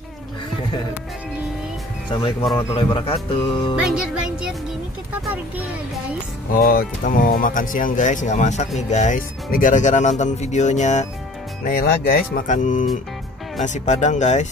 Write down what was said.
Assalamualaikum warahmatullahi wabarakatuh. Banjir-banjir gini kita pergi ya guys. Oh, kita mau makan siang guys, nggak masak nih guys. Ini gara-gara nonton videonya Nayla guys, makan nasi padang guys.